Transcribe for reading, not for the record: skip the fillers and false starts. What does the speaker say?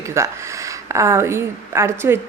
വയ്ക്കുക. ഈ അടച്ച്.